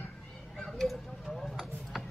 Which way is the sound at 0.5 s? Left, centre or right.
Centre.